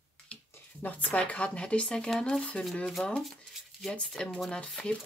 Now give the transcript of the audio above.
Noch zwei Karten hätte ich sehr gerne für Löwe. Jetzt im Monat Februar.